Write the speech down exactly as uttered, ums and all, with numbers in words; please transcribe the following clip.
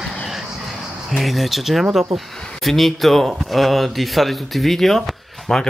E noi ci aggiorniamo dopo. Finito uh, di fare tutti i video, manca.